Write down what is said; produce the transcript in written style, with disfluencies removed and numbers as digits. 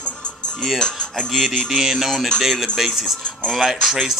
Yeah, I get it in on a daily basis. I'm like Trace.